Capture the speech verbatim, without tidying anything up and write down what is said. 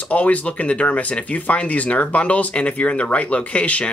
Always look in the dermis, and if you find these nerve bundles and if you're in the right location,